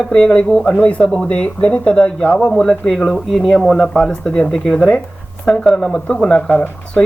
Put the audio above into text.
ಕ್ರಿಯೆಗಳಿಗೂ ಅನ್ವಯಿಸಬಹುದೇ? ಗಣಿತದ ಯಾವ ಮೂಲಕ್ರಿಯೆಗಳು ಈ ನಿಯಮವನ್ನು ಪಾಲಿಸ್ತದೆ ಅಂತ ಕೇಳಿದರೆ ಸಂಕಲನ ಮತ್ತು ಗುಣಾಕಾರ. ಸೊ.